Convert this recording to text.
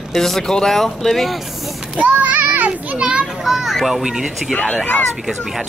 Is this a cold aisle, Livy? Yes. Go out! Get out of the car! Well, we needed to get out of the house because we had